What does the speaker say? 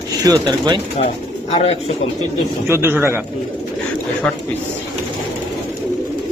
Sure Tarique ভাই? হ্যাঁ, আরো 100 কম, 1400। 1400 টাকা। Short piece.